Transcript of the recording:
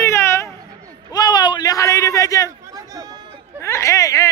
Waaw waaw, li xale yi di fecce.